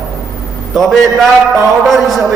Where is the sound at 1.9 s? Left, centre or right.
Centre.